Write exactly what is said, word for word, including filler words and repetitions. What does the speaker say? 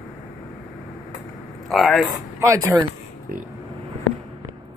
Alright, my turn.